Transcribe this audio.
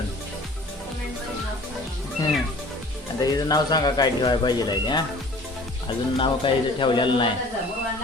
आता हिचं नाव सांगा काय ठेवायला पाहिजे आहे हा? अजून नाव काय हिचं ठेवलेलं नाही.